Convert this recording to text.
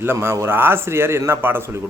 இல்லைம்மா, ஒரு ஆசிரியர் என்ன பாடம் சொல்லி